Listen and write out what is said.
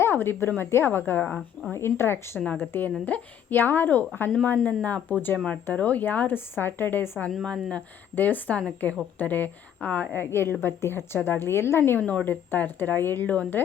ಅವರಿಬ್ಬರ ಮಧ್ಯೆ ಆವಾಗ ಇಂಟ್ರ್ಯಾಕ್ಷನ್ ಆಗುತ್ತೆ. ಏನಂದರೆ, ಯಾರು ಹನುಮಾನನ್ನು ಪೂಜೆ ಮಾಡ್ತಾರೋ, ಯಾರು ಸ್ಯಾಟರ್ಡೇಸ್ ಹನುಮಾನ್ ದೇವಸ್ಥಾನಕ್ಕೆ ಹೋಗ್ತಾರೆ, ಎಳ್ಳು ಬತ್ತಿ ಹಚ್ಚೋದಾಗಲಿ ಎಲ್ಲ ನೀವು ನೋಡಿರ್ತಾ ಇರ್ತೀರ. ಎಳ್ಳು ಅಂದರೆ.